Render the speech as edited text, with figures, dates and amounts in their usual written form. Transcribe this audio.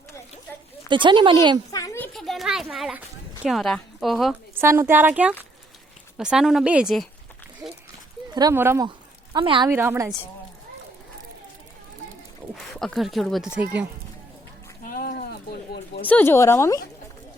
તો છની મની એમ. ક્યાં રા? ઓહો, સાનું ત્યારા ક્યાં? સાનું ને બે છે. રમો રમો, અમે આવી રહ્યા હમણાં જ. ઉફ, અઘર કેવડું બધું થઈ ગયું. શું જોવો રા મમ્મી?